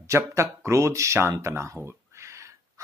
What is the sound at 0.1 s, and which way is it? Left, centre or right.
Speech, right.